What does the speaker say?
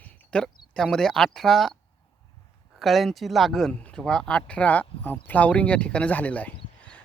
तर त्यामध्ये 18 कळ्यांची लागण किंवा 18 फ्लावरिंग या ठिकाणी झालेलं आहे.